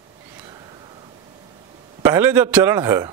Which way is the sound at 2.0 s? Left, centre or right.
Centre.